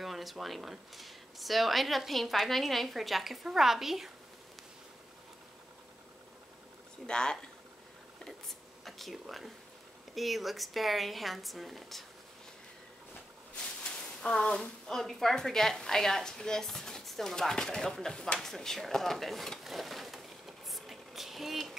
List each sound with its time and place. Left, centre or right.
0.0 s speech: centre
7.1 s speech: centre
8.8 s speech: centre
13.8 s speech: centre